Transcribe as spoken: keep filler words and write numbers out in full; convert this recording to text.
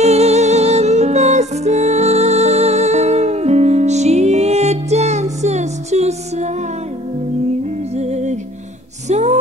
In the sun, she dances to silent music. So.